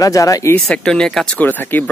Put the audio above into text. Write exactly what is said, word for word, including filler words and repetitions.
যারা এই সেক্টর নিয়ে কাজ করে থাকি।